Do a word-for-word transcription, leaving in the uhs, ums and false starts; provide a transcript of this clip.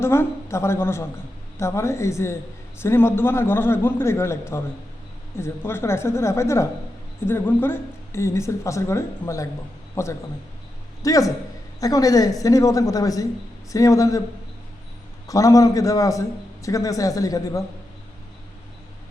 মধ্যমান, তারপরে গণসংখ্যা, তারপরে এই যে শ্রেণী মধ্যমান আর গণসংখ্যা গুণ করে এই ঘরে লিখতে হবে। এই যে প্রকাশ করে এক্স দ্বারা, এফ I দ্বারা, এই দ্বারা গুণ করে এই নিচের পাশের ঘরে আমরা লিখবো পর্যায়ক্রমে, ঠিক আছে? এখন এই যে শ্রেণী ব্যবধান কোথায় পাইছি? শ্রেণী ব্যবধান যে খ নম্বর অঙ্কে দেওয়া আছে, সেখান থেকে এসে লিখে দিবা।